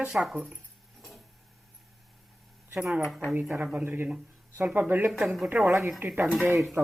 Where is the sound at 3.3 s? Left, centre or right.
Right.